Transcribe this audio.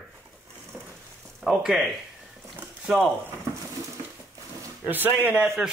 Okay, so they're saying that they're